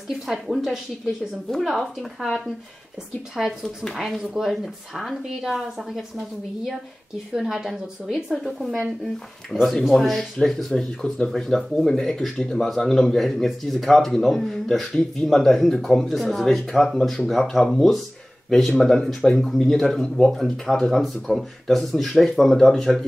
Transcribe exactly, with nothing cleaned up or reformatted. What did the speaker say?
Es gibt halt unterschiedliche Symbole auf den Karten. Es gibt halt so zum einen so goldene Zahnräder, sage ich jetzt mal so wie hier, die führen halt dann so zu Rätseldokumenten. Und was eben auch nicht halt schlecht ist, wenn ich dich kurz unterbrechen darf, oben in der Ecke steht immer, also angenommen, wir hätten jetzt diese Karte genommen, mhm. da steht, wie man da hingekommen ist, genau. Also welche Karten man schon gehabt haben muss, welche man dann entsprechend kombiniert hat, um überhaupt an die Karte ranzukommen. Das ist nicht schlecht, weil man dadurch halt